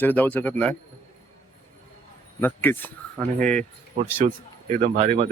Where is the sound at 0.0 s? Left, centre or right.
Centre.